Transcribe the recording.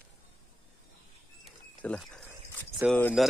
चलो। So,